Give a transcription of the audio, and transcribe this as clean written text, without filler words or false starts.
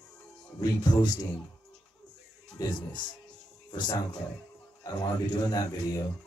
reposting business for SoundCloud. I don't want to be doing that video.